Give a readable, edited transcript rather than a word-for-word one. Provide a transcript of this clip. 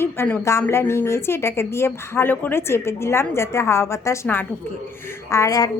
মানে গামলা নিয়ে নিয়েছি, এটাকে দিয়ে ভালো করে চেপে দিলাম যাতে হাওয়া বাতাস না ঢোকে। আর এক